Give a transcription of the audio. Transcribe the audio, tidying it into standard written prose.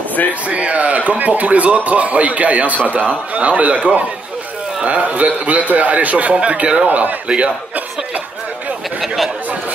C'est comme pour tous les autres. Ouais, il caille hein, ce matin, hein, on est d'accord? Hein, vous êtes à l'échauffement depuis quelle heure là, les gars?